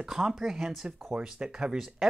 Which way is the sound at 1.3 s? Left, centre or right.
Centre.